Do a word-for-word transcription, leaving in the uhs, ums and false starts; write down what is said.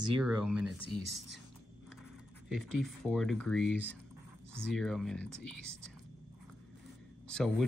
Zero minutes east. fifty-four degrees, zero minutes east. So which